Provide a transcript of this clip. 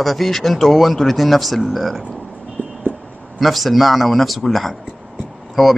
خفافيش، انتوا وهو انتوا الاتنين نفس المعنى ونفس كل حاجة. هو.